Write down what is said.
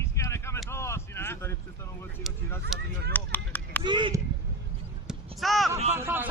Necháme to asi, ne? Tady přestanou vole tři hráči. Sám!